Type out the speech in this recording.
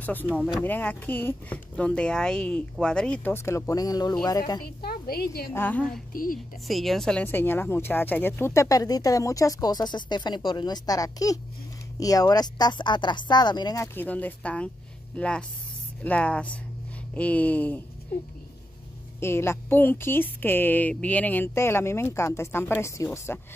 Esos nombres. Miren aquí donde hay cuadritos que lo ponen en los lugares que... Bella, Ajá. Sí, yo se le enseñé a las muchachas. Ya tú te perdiste de muchas cosas, Stephanie, por no estar aquí. Y ahora estás atrasada. Miren aquí donde están las punkis que vienen en tela. A mí me encanta, están preciosas.